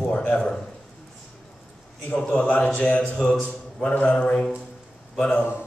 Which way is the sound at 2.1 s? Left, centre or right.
Left.